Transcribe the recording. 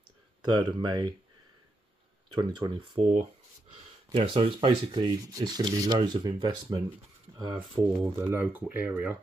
3rd of May 2024. Yeah, so it's basically, it's going to be loads of investment for the local area.